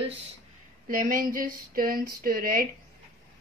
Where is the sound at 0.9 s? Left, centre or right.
Right.